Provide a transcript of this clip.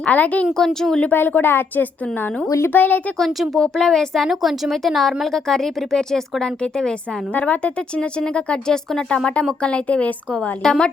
అలాగే ఇంకొంచెం ఉల్లిపాయలు కూడా యాడ్ చేస్తున్నాను. ఉల్లిపాయలు అయితే కొంచెం పోపులా వేసాను, కొంచెం అయితే నార్మల్ గా కర్రీ ప్రిపేర్ చేసుకోవడానికి అయితే వేసాను. తర్వాత అయితే చిన్న చిన్నగా కట్ చేసుకున్న టమాటా ముక్కలను అయితే వేసుకోవాలి. టమాటా.